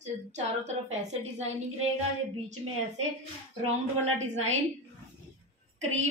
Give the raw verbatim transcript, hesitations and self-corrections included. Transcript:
चारों तरफ ऐसे डिजाइनिंग रहेगा, ये बीच में ऐसे राउंड वाला डिजाइन, क्रीम।